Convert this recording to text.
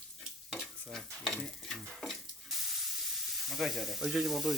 മിക്സാക്കിയിട്ട് മൊത്തം ഒഴിച്ചോട്ടെ? ഒഴിച്ചു, മൊത്തം.